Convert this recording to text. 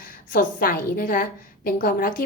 สดใสนะคะ เป็นความรักที่